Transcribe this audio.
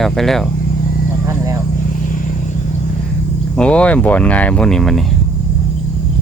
ไปแล้ว บ่ทันแล้ว โอ้ยบ่อนง่ายบ่นี่มันนี่